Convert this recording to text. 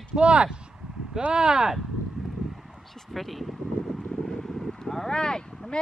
Push. Good. She's pretty. All right, come here.